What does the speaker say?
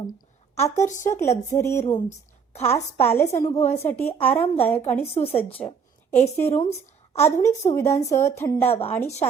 आकर्षक luxury rooms, खास palace अनुभवासाठी आरामदायक आणि सुसज्ज. AC rooms, आधुनिक सुविधांसह थंडावा आणि.